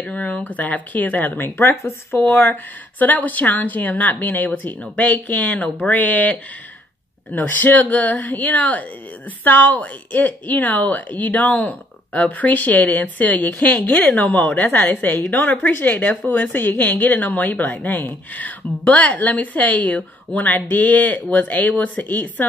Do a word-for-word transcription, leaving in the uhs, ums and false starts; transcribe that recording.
Room because I have kids I have to make breakfast for. So that was challenging of not being able to eat no bacon, no bread, no sugar, you know, salt. It, you know, you don't appreciate it until you can't get it no more. That's how they say. You don't appreciate that food until you can't get it no more. You be like, dang. But let me tell you, when I did was able to eat some